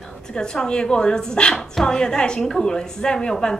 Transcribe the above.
这个创业过的就知道，创业太辛苦了，你实在没有办